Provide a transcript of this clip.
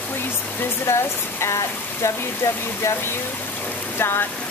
Please visit us at www.